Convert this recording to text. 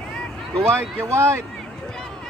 Go wide, get wide.